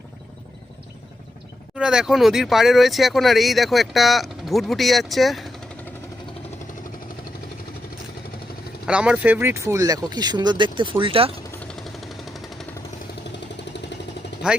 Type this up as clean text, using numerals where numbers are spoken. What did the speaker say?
বন্ধুরা দেখো নদীর পাড়ে রয়েছে এখন, আর এই দেখো একটা ভুটভুটি যাচ্ছে। আর আমার ফেভারিট ফুল দেখো কি সুন্দর দেখতে ফুলটা। ভাই।